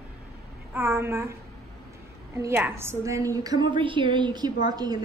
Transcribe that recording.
And yeah, so then you come over here, you keep walking, and